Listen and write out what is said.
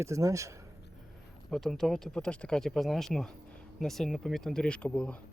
Ти знаєш, от там того, типу, теж така, типу, знаєш, ну, не сильно помітна доріжка була.